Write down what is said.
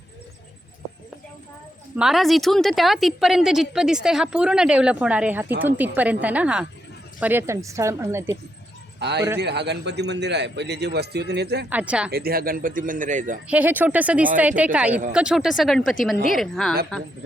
महाराज, इथून तर त्या तिथपर्यंत जिथं दिसतंय हा पूर्ण डेव्हलप होणार आहे. हा तिथून तिथपर्यंत ना, हा पर्यटन स्थळ म्हणून आहे ते. हा, इथे हा गणपती मंदिर आहे. पहिले जे वस्ती होती ना इथे, इथे हा गणपती मंदिर आहे इथं. हे हे छोटंसं दिसतंय ते का? छोटंसं आहे, हा. इतकं छोटंसं गणपती मंदिर. हा.